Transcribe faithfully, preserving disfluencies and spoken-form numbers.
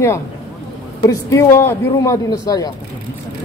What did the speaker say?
Peristiwa di rumah dinas saya.